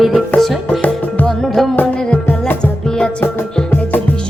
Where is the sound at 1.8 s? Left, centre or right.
Left.